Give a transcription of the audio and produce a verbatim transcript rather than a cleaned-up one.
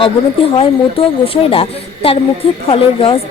অবনতি হয় মতুয়া গোসাইরা তার মুখে ফলের রস।